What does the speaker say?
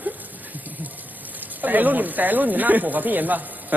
แต่รุ่นอยู่หน้าปกกับพี่เห็นป่ะ